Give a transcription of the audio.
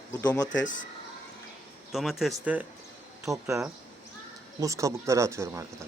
Bu domates. Domates de toprağa muz kabukları atıyorum arkadaşlar.